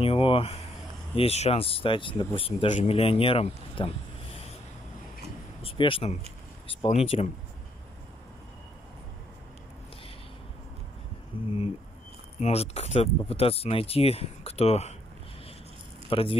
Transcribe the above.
Него есть шанс стать, допустим, даже миллионером, там, успешным исполнителем. Может как-то попытаться найти, кто продвинет.